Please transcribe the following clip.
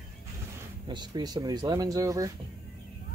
I'm going to squeeze some of these lemons over.